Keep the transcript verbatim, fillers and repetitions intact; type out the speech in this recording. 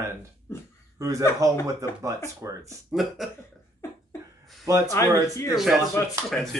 Who's at home with the butt squirts. Butt squirts. I'm here with the butt squirts.